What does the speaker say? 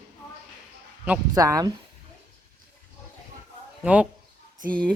นกสาม นกสี่